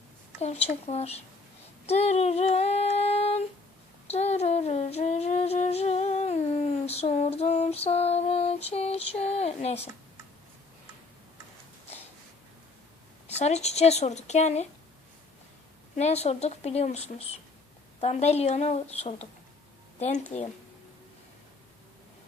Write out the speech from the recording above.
Gerçek var. Dırırım, dırırırırırım. Sordum sarı çiçeğe. Neyse. Sarı çiçeğe sorduk yani. Neye sorduk biliyor musunuz? Dandelion'a sorduk. Dandelion.